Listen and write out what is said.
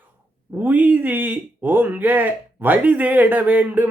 உய்தி ஓங்க வழி தேட வேண்டும்.